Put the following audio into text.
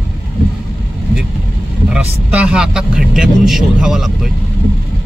म्हणजे रस्ता हा आता खड्ड्यातून शोधावा लागतोय.